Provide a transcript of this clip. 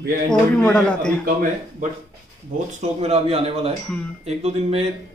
और भी मॉडल आते हैं। कम है बट बहुत स्टॉक मेरा अभी आने वाला है। एक दो दिन में।